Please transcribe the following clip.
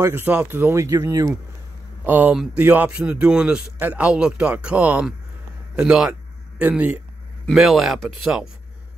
Microsoft is only giving you the option of doing this at Outlook.com and not in the Mail app itself.